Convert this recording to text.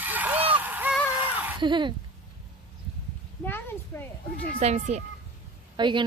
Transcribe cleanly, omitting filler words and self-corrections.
Now I'm gonna spray it. Let me see it. Are you gonna?